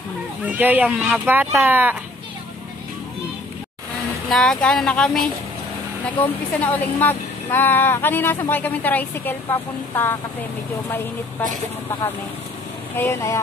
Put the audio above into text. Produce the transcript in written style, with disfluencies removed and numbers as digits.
Enjoy ang mga bata. Nag-ano na kami. Nag-umpisa na uling kanina sumakay kami tricycle papunta kasi medyo mainit pa nung pumunta kami. Ngayon ay